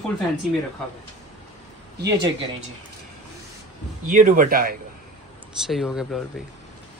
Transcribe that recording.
Full fancy में रखा हुआ है। ये चेक करें जी, ये दुपट्टा आएगा। सही हो गया बिलाल भाई।